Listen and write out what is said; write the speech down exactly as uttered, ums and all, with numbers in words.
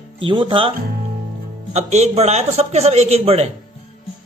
यूं था, अब एक बढ़ाया तो सबके सब एक एक बढ़े।